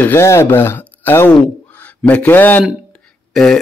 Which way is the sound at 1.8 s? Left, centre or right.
Left.